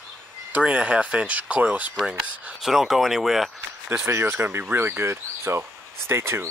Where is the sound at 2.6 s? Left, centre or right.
Centre.